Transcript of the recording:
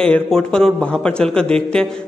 Airport पर और वहां पर चलकर देखते हैं।